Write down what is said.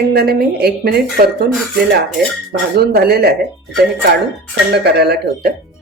शेंगदाणे मी 1 मिनिट परतून घेतलेले आहे, भाजून झालेले आहे. आता हे काढून थंड करायला ठेवते.